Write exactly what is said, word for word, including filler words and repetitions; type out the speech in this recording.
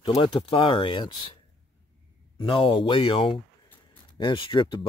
to let the fire ants gnaw away on and strip the